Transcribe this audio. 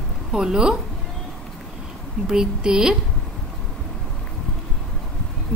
হলো বৃত্তের।